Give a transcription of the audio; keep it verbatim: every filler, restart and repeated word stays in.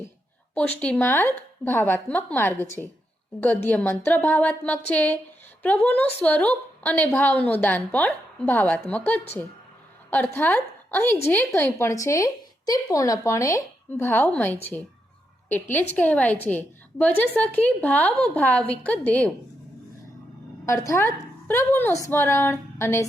પુષ્ટિ માર્ગ ભાવાત્મક માર્ગ છે. ગદ્ય મંત્ર ભાવાત્મક છે. પ્રભુનું સ્વરૂપ અને ભાવનું દાન પણ ભાવાત્મક જ છે. અર્થાત અહીં જે કંઈ પણ છે તે પૂર્ણપણે ભાવમય છે. એટલે જ કહેવાય છે, ભજ સખી ભાવ ભાવિક દેવ. અર્થાત પ્રભુનું સ્મરણ અને